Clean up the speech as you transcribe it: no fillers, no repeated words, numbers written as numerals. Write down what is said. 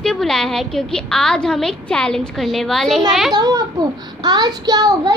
बुलाया है क्योंकि आज हम एक चैलेंज करने वाले हैं। मैं बताऊं आपको आज क्या होगा।